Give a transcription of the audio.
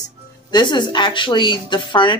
This is actually the furniture.